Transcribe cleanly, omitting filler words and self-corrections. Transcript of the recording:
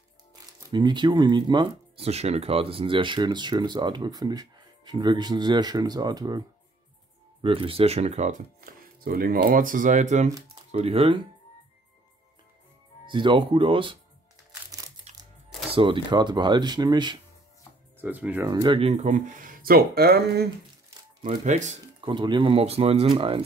Mimikyu, Mimigma. Ist eine schöne Karte. Ist ein sehr schönes, schönes Artwork, finde ich. Ich finde wirklich ein sehr schönes Artwork. Wirklich, sehr schöne Karte. So, legen wir auch mal zur Seite. So, die Hüllen. Sieht auch gut aus. So, die Karte behalte ich nämlich. So, jetzt bin ich einmal wieder gegengekommen. So, neue Packs. Kontrollieren wir mal, ob es 9 sind. 1,